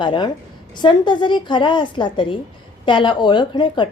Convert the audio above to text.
कारण संत जरी खरा असला तरी त्याला ओळखणे.